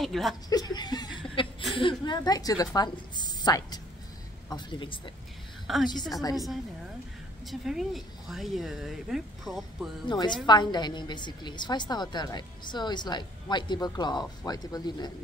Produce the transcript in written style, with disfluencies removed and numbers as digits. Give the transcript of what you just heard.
Lah. We are back to the fun side of Livingston. Ah, kita sampai sana macam very quiet, very proper. No, it's fine dining basically. It's five-star hotel, right? So it's like white tablecloth, white table linen.